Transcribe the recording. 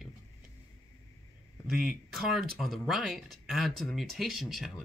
The cards on the right add to the mutation challenge.